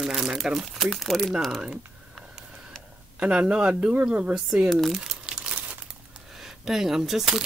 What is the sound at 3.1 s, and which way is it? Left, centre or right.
Speech, right.